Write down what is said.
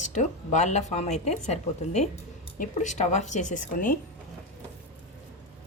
Just బాల్లా form అయితే సరిపోతుంది. ఇప్పుడు స్టవ్ ఆఫ్ చేసేసుకొని.